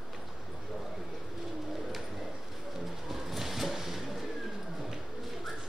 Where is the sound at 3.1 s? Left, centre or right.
Centre.